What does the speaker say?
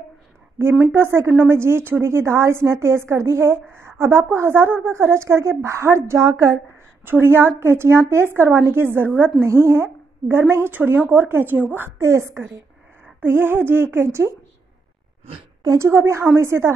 ये मिनटों सेकंडों में जी छुरी की धार इसने तेज़ कर दी है। अब आपको हज़ारों रुपए खर्च करके बाहर जाकर छुरियाँ कैंचियाँ तेज़ करवाने की ज़रूरत नहीं है, घर में ही छुरियों को और कैंचियों को तेज़ करें। तो ये है जी कैंची। कैंची को भी हम इसी तरह।